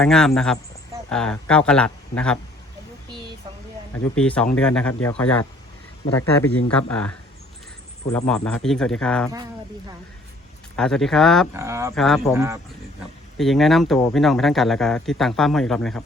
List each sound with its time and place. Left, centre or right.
0.0 s speech: centre
3.1 s a sound: centre
4.1 s speech: centre
8.3 s speech: centre
10.8 s speech: centre
11.5 s speech: centre
11.9 s speech: centre
13.4 s speech: centre